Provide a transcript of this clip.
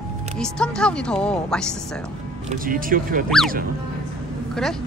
이 스텀타운이 더 맛있었어요. 왠지 이티오피아가 땡기지 않아? 그래?